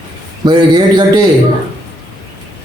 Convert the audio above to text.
మరి గేటు కట్టి.